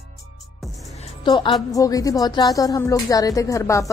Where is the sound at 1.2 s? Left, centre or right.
Centre.